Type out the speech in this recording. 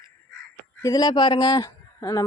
இதில் பாருங்கள், நம்ம.